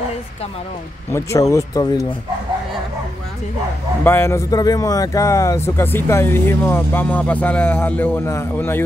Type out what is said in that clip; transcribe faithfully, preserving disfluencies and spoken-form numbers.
Camarón. Mucho gusto, Vilma. Sí. Vaya, nosotros vimos acá su casita y dijimos, vamos a pasar a dejarle una, una ayuda.